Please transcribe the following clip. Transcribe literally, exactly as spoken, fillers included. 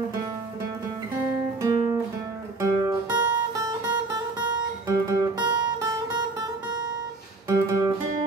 (no speech)